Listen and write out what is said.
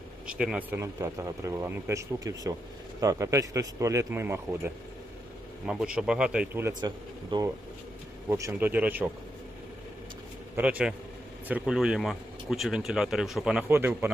14.05 привела. Ну, 5 штук і все. Так, опять хтось в туалет мимо ходить. Мабуть, що багато і туляться в общем, до дірочок. Короче, циркулюємо кучу вентиляторів, що понаходив.